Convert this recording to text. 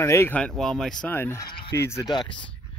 An egg hunt while my son feeds the ducks.